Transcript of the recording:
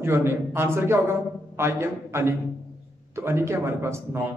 Your name. Answer क्या होगा? I am Ali. तो अली क्या हमारे पास? नाउन।